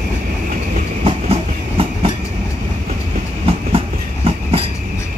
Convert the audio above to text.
(no speech)